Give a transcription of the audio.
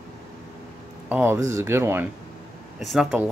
Oh, this is a good one. It's not the